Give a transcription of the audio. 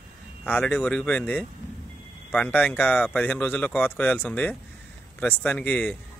Already ఒరిగిపోయింది పంట. ఇంకా 15 రోజుల్లో కోత కోయాల్సి ఉంది. ప్రస్తుతానికి.